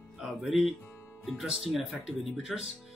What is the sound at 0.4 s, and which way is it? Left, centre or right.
Speech, centre.